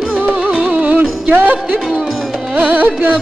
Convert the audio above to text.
Κι αυτοί που αγαπούν.